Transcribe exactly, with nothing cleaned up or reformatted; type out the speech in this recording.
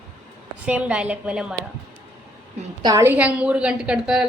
Same dialogue मैंने मारा। ತಾಳಿಗೆ ಹೆಂಗೆ ಮೂರು ಗಂಟೆ ಕಟ್ತಾರಲ್ಲ.